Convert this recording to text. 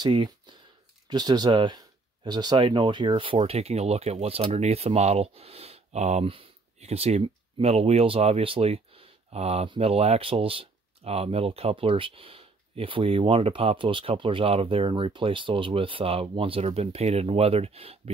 See, just as a side note here for taking a look at what's underneath the model, you can see metal wheels, obviously, metal axles, metal couplers. If we wanted to pop those couplers out of there and replace those with ones that have been painted and weathered, it'd be